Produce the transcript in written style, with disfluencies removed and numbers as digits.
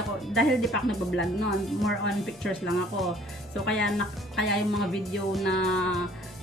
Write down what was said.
Dahil di pa ako nagba-vlog noon, more on pictures lang ako. So kaya yung mga video na